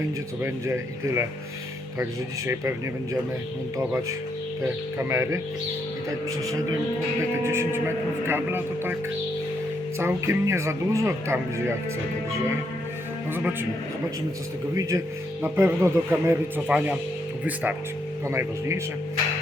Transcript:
Będzie co będzie i tyle. Także dzisiaj pewnie będziemy montować te kamery. I tak przeszedłem, kurde, te 10 metrów kabla to tak całkiem nie za dużo tam, gdzie ja chcę. Także no zobaczymy, co z tego wyjdzie. Na pewno do kamery cofania wystarczy. To najważniejsze.